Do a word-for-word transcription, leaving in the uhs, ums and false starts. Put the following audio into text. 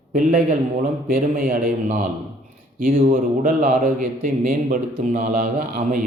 பிள்ளைகள் மூலம் பெருமை அடையும் நாள். இது ஒரு உடல் ஆரோக்கியத்தை மேம்படுத்தும் நாளாக அமையும்.